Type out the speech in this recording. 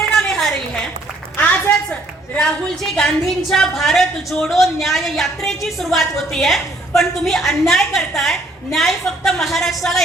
में आ रही है. आजच राहुलजी गांधींच्या भारत जोडो न्याय यात्रेची सुरुवात होतीये, पण तुम्ही अन्याय करताय. न्याय फक्त महाराष्ट्राला.